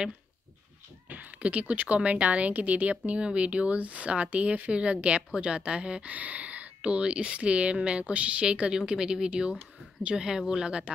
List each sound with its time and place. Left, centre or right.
1.0 s speech: right
3.1 s speech: right
6.1 s speech: right